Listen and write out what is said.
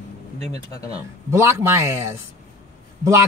Leave me the fuck alone. Block my ass. Block.